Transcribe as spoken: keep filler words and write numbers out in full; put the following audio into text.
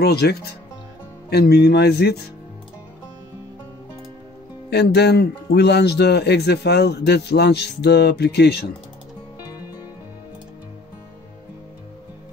Project and minimize it. And then we launch the exe file that launches the application.